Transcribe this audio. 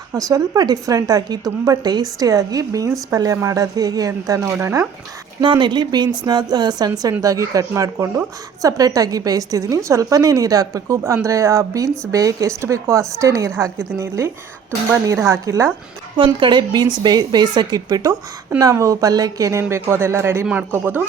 ಸ್ವಲ್ಪ ಡಿಫ್ರೆಂಟಾಗಿ ತುಂಬ ಟೇಸ್ಟಿಯಾಗಿ ಬೀನ್ಸ್ ಪಲ್ಯ ಮಾಡೋದು ಹೇಗೆ ಅಂತ ನೋಡೋಣ. ನಾನಿಲ್ಲಿ ಬೀನ್ಸ್ನ ಸಣ್ಣ ಸಣ್ಣದಾಗಿ ಕಟ್ ಮಾಡಿಕೊಂಡು ಸಪ್ರೇಟಾಗಿ ಬೇಯಿಸ್ತಿದ್ದೀನಿ. ಸ್ವಲ್ಪನೇ ನೀರು ಹಾಕಬೇಕು, ಅಂದರೆ ಆ ಬೀನ್ಸ್ ಎಷ್ಟು ಬೇಕೋ ಅಷ್ಟೇ ನೀರು ಹಾಕಿದ್ದೀನಿ. ಇಲ್ಲಿ ತುಂಬ ನೀರು ಹಾಕಿಲ್ಲ. ಒಂದು ಕಡೆ ಬೀನ್ಸ್ ಬೇಯಿಸೋಕ್ಕಿಟ್ಬಿಟ್ಟು ನಾವು ಪಲ್ಯಕ್ಕೆ ಏನೇನು ಬೇಕೋ ಅದೆಲ್ಲ ರೆಡಿ ಮಾಡ್ಕೋಬೋದು.